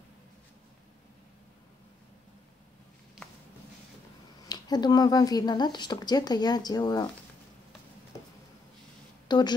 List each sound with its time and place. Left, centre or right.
4.5 s speech: centre
9.3 s speech: centre